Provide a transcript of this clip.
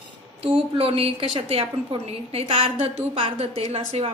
तूप, लोणी कशातही आपण फोडणी, नाही तर अर्ध तूप अर्ध तेल असे.